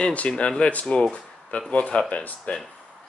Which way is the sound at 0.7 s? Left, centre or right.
Left.